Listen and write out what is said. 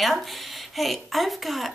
Hey, I've got